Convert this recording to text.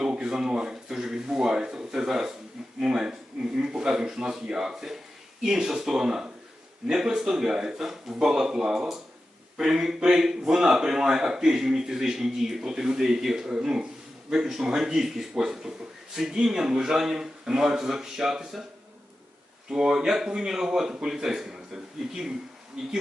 Руки, за ноги, це вже відбувається. Це зараз момент. Ми показуємо, що у нас є акція. Інша сторона не представляється в балаклавах. Вона приймає активні фізичні дії проти людей, які ну, виключно в гандійський спосіб, тобто сидінням, лежанням намагаються захищатися. То як повинні реагувати поліцейські на це? Які